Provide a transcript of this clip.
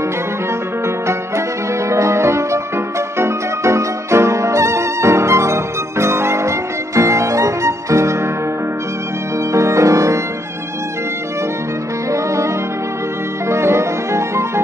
(no speech)